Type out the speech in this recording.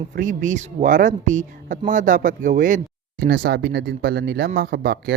Freebies, warranty at mga dapat gawin. Sinasabi na din pala nila, mga kabakyard.